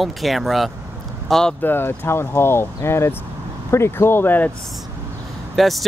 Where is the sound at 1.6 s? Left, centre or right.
Left.